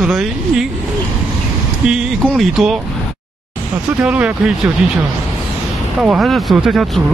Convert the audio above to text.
走了一公里多，啊，这条路也可以走进去了，但我还是走这条主路。